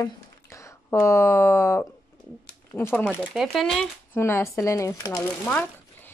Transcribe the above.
În formă de pepene, una e a Selenei și una lui Marc.